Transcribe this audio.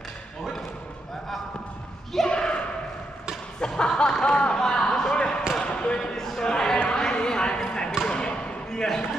我会来啊！你手里，对，你手里。